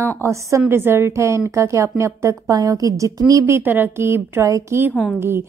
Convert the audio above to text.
Awesome result है इनका कि आपने अब तक पायों की जितनी भी तरह की ट्राई की होंगी।